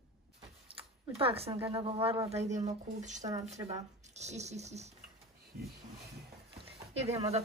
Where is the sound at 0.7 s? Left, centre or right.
Centre.